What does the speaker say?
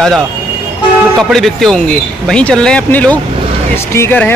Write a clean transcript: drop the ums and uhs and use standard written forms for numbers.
ज़्यादा जो कपड़े बिकते होंगे, वहीं चल रहे हैं अपने लोग। स्टिकर है।